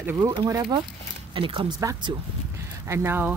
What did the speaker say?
The root and whatever, and it comes back to. And now